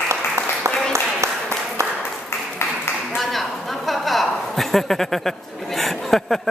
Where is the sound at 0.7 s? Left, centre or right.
Right.